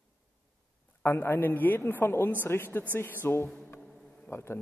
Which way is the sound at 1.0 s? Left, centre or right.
Left.